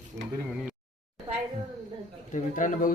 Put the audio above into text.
कोणतरी म्हणे. तर मित्रांनो, बघू.